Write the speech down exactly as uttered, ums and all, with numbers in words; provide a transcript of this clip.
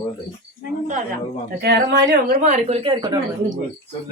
കേറമാനും അങ്ങോട്ട് മാറിക്കോലി, കേറിക്കോട്ടെ.